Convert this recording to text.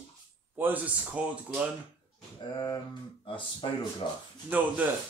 What is this called, Glenn? A spirograph. No, the.